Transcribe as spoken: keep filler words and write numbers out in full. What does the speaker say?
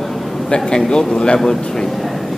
That can go to level three.